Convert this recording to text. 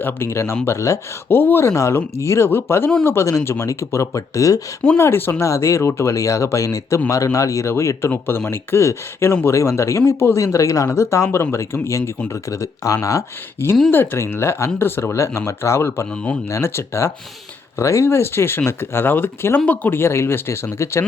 அப்படிங்கிற நம்பரில் ஒவ்வொரு நாளும் இரவு 11:15 மணிக்கு புறப்பட்டு முன்னாடி சொன்ன அதே ரூட்டு வழியாக பயணித்து மறுநாள் இரவு 8:30 மணிக்கு எழும்பூரை வந்தடையும். இப்போது இந்த ரயிலானது தாம்பரம் வரைக்கும் இயங்கி கொண்டிருக்கிறது. ஆனால் இந்த ட்ரெயினில் அன்ரிசர்வில் நம்ம ட்ராவல் பண்ணணும்னு நினச்சிட்டா ரயில்வே ஸ்டேஷனுக்கு, அதாவது கிளம்பக்கூடிய ரயில்வே ஸ்டேஷனுக்கு சென்னை.